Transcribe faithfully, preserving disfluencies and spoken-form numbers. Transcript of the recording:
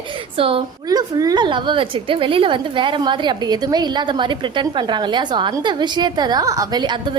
So உள்ள ஃபுல்லாக லவ்வை வச்சுக்கிட்டு வெளியில வந்து வேற மாதிரி அப்படி எதுவுமே இல்லாத மாதிரி ப்ரிட்டன் பண்றாங்க இல்லையா? ஸோ அந்த விஷயத்தை தான் வெளி அந்த.